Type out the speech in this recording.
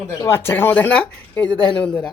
বাচ্চা কামড় দেয় না। এই যে দেখেন বন্ধুরা।